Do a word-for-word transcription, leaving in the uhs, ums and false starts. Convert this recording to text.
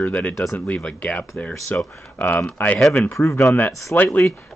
That it doesn't leave a gap there. So um, I have improved on that slightly.